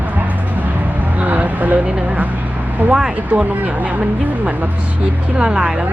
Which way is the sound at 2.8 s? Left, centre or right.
Right.